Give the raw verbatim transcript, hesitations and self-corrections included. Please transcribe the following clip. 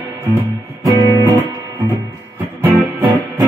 (no speech)